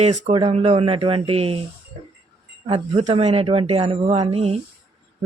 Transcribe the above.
చేసుకోవడంలో ఉన్నటువంటి అద్భుతమైనటువంటి అనుభవాన్ని.